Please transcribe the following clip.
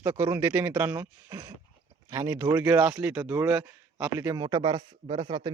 करून देते मित्रांनो. आणि धूळ गिळ असली तर धूळ आपली ते मोठं बरस बरस राहतं.